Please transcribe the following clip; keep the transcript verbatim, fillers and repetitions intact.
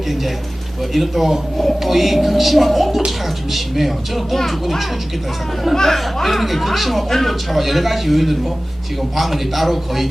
이제 뭐 이런 또 또 이 극심한 온도 차가 좀 심해요. 저는 더워 죽겠는데 추워 죽겠다 생각하고 이런 게 극심한 온도 차와 여러 가지 요인으로 지금 방을 따로 거의.